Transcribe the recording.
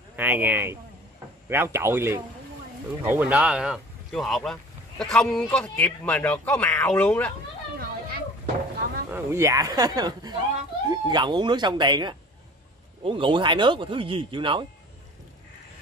2 ngày ráo trội liền. Thủ mình đó rồi không? Chú hột đó. Nó không có kịp mà được có màu luôn đó. Quỷ già. Gần uống nước xong tiền á. Uống rượu thay nước mà thứ gì chịu nổi.